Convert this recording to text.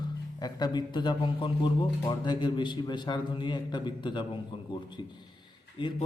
একটা বৃত্তচাপ অঙ্কন করব, অর্ধেকের বেশি ব্যাসার্ধ নিয়ে একটা বৃত্তচাপ অঙ্কন করছি। এরপর।